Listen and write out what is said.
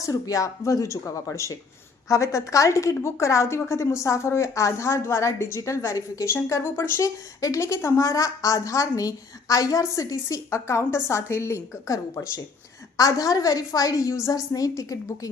રૂપિયા વધુ ચૂકવવા પડશે. હવે તત્કાલ ટિકિટ બુક કરાવતી વખતે મુસાફરોએ આધાર દ્વારા ડિજિટલ વેરિફિકેશન કરવું પડશે, એટલે કે તમારા આધારને આઈઆરસીટીસી અકાઉન્ટ સાથે લિંક કરવું પડશે. આધાર વેરીફાઈડ યુઝર્સને ટિકિટ બુકિંગ.